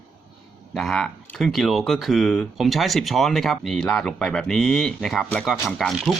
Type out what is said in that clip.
นะฮะครึ่งกิโลก็คือผมใช้ 10 ช้อนนะครับนี่ราดลงไปแบบนี้นะครับแล้วก็ทำการคลุก